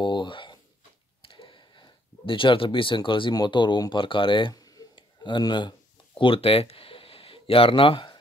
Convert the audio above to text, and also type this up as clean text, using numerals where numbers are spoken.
De ce ar trebui să încălzim motorul în parcare, în curte, iarna?